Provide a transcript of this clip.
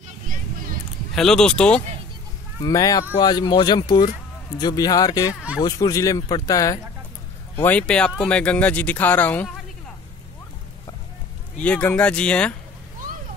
Hello दोस्तों, मैं आपको आज मौजमपुर, जो बिहार के भोजपुर ज़िले में पड़ता है, वहीं पे आपको मैं गंगा जी दिखा रहा हूँ। ये गंगा जी हैं।